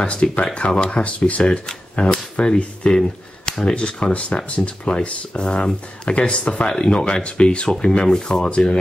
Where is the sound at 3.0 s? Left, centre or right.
Centre.